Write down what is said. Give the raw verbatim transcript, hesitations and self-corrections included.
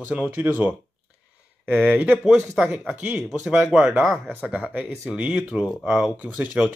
Você não utilizou. É, e depois que está aqui, você vai guardar essa garra-, esse litro, a, o que você estiver utilizando.